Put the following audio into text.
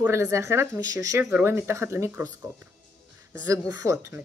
קורא לזה אחרת, מי שיושב ורואה מתחת למיקרוסקופ. זה גופות.